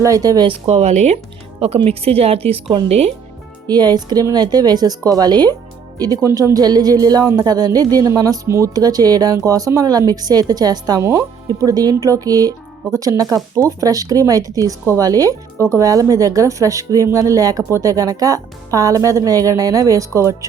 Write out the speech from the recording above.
అయితే వేసుకోవాలి. ఒక మిక్సీ జార్ తీసుకోండి. ఈ ఐస్ క్రీమ్ని అయితే వేసేసుకోవాలి. ఇది కొంచెం జల్లి జల్లిలా ఉంది కదండి, దీన్ని మనం స్మూత్గా చేయడం కోసం మనం ఇలా మిక్సీ అయితే చేస్తాము. ఇప్పుడు దీంట్లోకి ఒక చిన్న cup fresh cream అయితే తీసుకోవాలి. ఒకవేళ మీ దగ్గర ఫ్రెష్ క్రీమ్ కానీ లేకపోతే కనుక పాల మీద మేగడనైనా వేసుకోవచ్చు.